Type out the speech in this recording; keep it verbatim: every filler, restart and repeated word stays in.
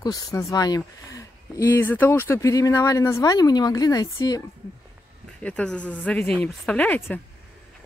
С названием. И из-за того, что переименовали название, мы не могли найти это заведение. Представляете?